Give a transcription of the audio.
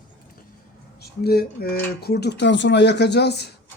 Şimdi kurduktan sonra yakacağız.